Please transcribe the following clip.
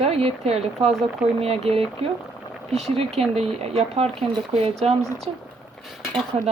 Yeterli. Fazla koymaya gerek yok. Pişirirken de yaparken de koyacağımız için o kadar.